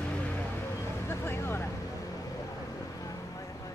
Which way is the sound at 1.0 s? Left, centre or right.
Left.